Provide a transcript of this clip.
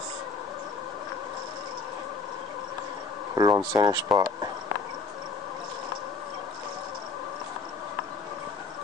Put it on center spot.